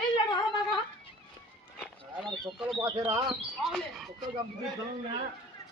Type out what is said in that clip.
చుక్కలు పోతేరా. చుక్కలు.